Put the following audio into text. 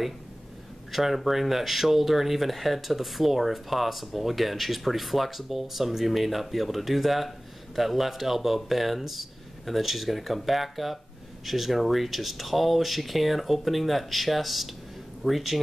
We're trying to bring that shoulder and even head to the floor if possible. Again, she's pretty flexible. Some of you may not be able to do that. That left elbow bends, and then she's going to come back up. She's going to reach as tall as she can, opening that chest, reaching.